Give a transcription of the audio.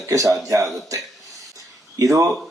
ಸಾಧ್ಯ ಆಗುತ್ತೆ. ಇದು.